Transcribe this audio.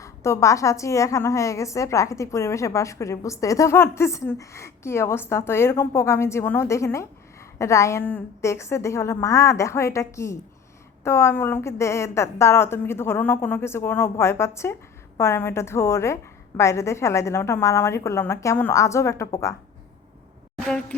তো বাসা চিড়িয়াখানা হয়ে গেছে, প্রাকৃতিক পরিবেশে বাস করি, বুঝতেই তো পারতেছেন কি অবস্থা। তো এরকম পোকা আমি জীবনেও দেখি নাই। রায়ান দেখছে, দেখে বলে মা দেখো এটা কি। তো আমি বললাম কি দাঁড়াও, তুমি কি ধরো না কোনো কিছু, কোনো ভয় পাচ্ছে। পরে আমি এটা ধরে বাইরে দিয়ে ফেলাই দিলাম, ওটা মারামারি করলাম না, কেমন আজব একটা পোকা।